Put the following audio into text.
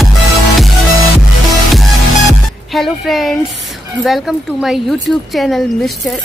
Hello friends, welcome to my YouTube channel mister.